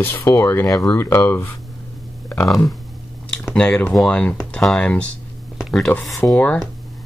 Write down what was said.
Is 4, you're going to have root of negative 1 times root of 4.